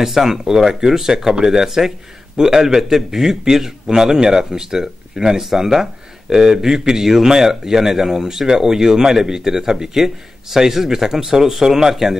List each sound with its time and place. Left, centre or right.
0.0 s a man's voice: centre